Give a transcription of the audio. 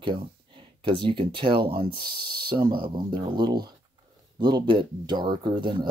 Because you can tell on some of them, they're a little bit darker than